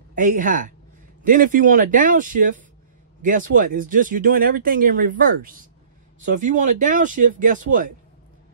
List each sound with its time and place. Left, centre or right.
0.1 s speech: right